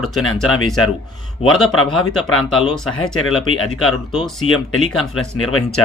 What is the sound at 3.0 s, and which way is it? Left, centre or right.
Speech, left.